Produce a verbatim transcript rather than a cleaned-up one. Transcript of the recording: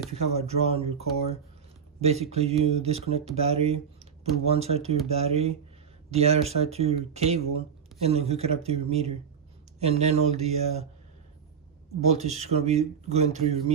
If you have a draw on your car, basically you disconnect the battery, put one side to your battery, the other side to your cable, and then hook it up to your meter. And then all the uh, voltage is gonna be going through your meter.